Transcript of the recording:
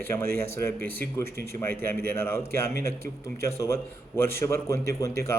याच्यामध्ये ह्या सगळ्या बेसिक गोष्टींची माहिती आम्ही देणार आहोत की आम्ही नक्की तुमच्यासोबत वर्षभर कोणते कोणते काम.